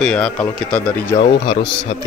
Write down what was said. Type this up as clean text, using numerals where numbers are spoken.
Ya, kalau kita dari jauh harus hati.